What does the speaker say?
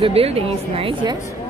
The building is nice, yes?